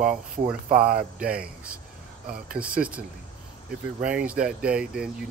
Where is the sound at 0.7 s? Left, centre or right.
Right.